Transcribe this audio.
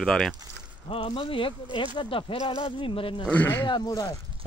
پھردا رہیا۔ ہاں، میں وی ہک ادھا پھیرا لازمی مرنا، اے آ مڑا۔